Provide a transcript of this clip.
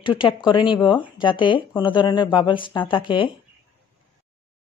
একটু ট্যাপ করে নিব যাতে কোনো ধরনের বাবলস না থাকে।